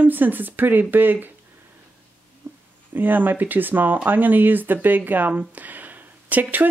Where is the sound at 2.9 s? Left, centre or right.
Right.